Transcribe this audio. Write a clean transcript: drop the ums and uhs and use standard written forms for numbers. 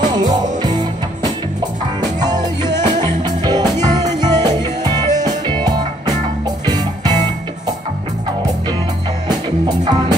Yeah.